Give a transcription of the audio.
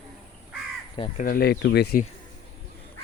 তো একটা ডালে একটু বেশি।